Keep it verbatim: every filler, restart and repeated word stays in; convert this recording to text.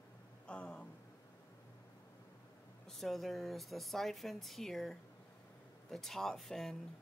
Um, so there's the side fins here, the top fin.